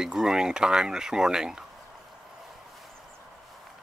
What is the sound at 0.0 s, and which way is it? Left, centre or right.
Speech, centre.